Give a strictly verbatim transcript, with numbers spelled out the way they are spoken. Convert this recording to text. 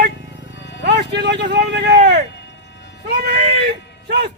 राष्ट्रीय ध्वज को सलामी देंगे। सलामी।